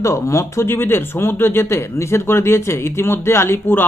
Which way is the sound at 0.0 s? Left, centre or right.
Left.